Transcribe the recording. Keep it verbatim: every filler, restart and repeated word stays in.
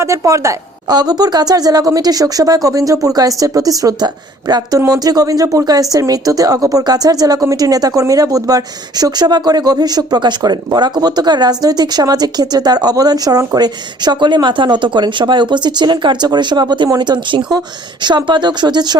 পর্দায়। অগপর কাছাড় জেলা কমিটির শোকসভায় কবীন্দ্র পুরকায়স্থের প্রতি শ্রদ্ধা। প্রাক্তন মন্ত্রী কবীন্দ্র পুরকায়স্থের মৃত্যুতে অগপর কাছাড় জেলা কমিটির নেতাকর্মীরা বুধবার শোকসভা করে গভীর শোক প্রকাশ করেন। বরাক উপত্যকার রাজনৈতিক, সামাজিক ক্ষেত্রে তার অবদান স্মরণ করে সকলে মাথা নত করেন। সভায় উপস্থিত ছিলেন কার্যকরী সভাপতি মণিতন সিংহ, সম্পাদক সুজিত।